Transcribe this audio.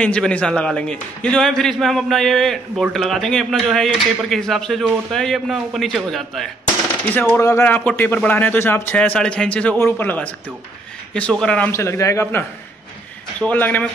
Inch पे निशान लगा लेंगे। ये जो है फिर इसमें हम अपना ये बोल्ट लगा देंगे। अपना जो है ये टेपर के हिसाब से जो होता है ये अपना ऊपर नीचे हो जाता है। इसे और अगर आपको टेपर बढ़ाना है तो इसे आप 6 6.5 इंच से और ऊपर लगा सकते हो। ये सोकर आराम से लग जाएगा अपना। सोकर लगने में।